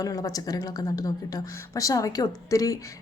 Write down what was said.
പച്ചക്കറികളൊക്കെ നട്ട് നോക്കിയിട്ടോ. പക്ഷേ അവയ്ക്ക് ഒത്തിരി.